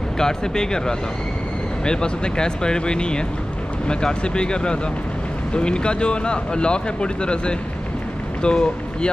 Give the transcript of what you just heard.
Card से पे कर रहा था, मेरे पास उतने कैश पड़े हुए नहीं है, मैं कार्ड से पे कर रहा था। तो इनका जो ना लॉक है पूरी तरह से, तो ये।